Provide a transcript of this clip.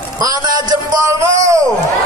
Mana jempolmu?